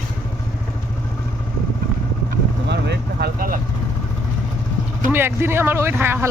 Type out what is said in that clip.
তোমার ওয়েটটা হালকা লাগছে। তুমি একদিনই আমার ওয়েট।